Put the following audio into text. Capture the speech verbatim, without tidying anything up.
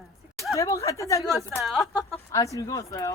매번 같은 장소. 즐거웠어요. 아, 즐거웠어요.